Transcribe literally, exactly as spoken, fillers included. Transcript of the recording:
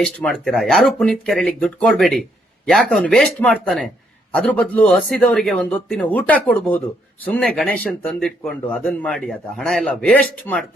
Waste ಮಾಡ್ತೀರಾ? ಯಾರು ಪುನೀತ್ ಕೆರೆಹಳ್ಳಿಗೆ ದುಡ್ಡು ಕೊಡ್ಬೇಡಿ. ಯಾಕೆ ಅವ್ನು ವೇಸ್ಟ್ ಮಾಡ್ತಾನೆ? ಅದ್ರ ಬದಲು ಹಸಿದವರಿಗೆ ಒಂದ್ ಹೊತ್ತಿನ ಊಟ ಕೊಡಬಹುದು. ಸುಮ್ನೆ ಗಣೇಶನ್ ತಂದಿಟ್ಕೊಂಡು ಅದನ್ ಮಾಡಿ ಅದ ಹಣ ಎಲ್ಲ ವೇಸ್ಟ್ ಮಾಡ್ತಾನೆ.